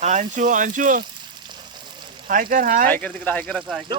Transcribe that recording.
अंशू, अंशू, हाय कर, हाय. हाय कर तिकडे, हाय कर असं, हाय कर.